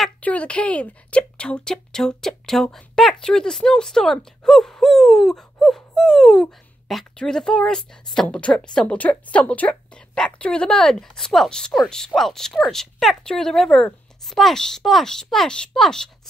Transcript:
Back through the cave, tiptoe, tiptoe, tiptoe, back through the snowstorm, hoo-hoo, hoo-hoo, back through the forest, stumble, trip, stumble, trip, stumble, trip, back through the mud, squelch, squerch, squelch, squerch, back through the river, splash, splash, splash, splash.